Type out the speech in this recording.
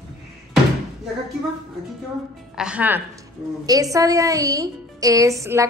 ¿Y acá aquí va? ¿Aquí qué va? Ajá. Esa de ahí es la